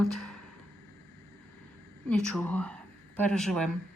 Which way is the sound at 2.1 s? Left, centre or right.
Centre.